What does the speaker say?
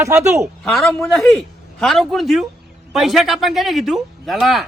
થતું. હારો હું નહીં, હારો કોણ થયું? પૈસા કાપવાનું કેને કીધું? જલા.